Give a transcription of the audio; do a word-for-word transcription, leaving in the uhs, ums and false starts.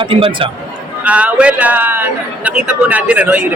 Ating bansa? Ah, well, ah, nakita po natin ano, yung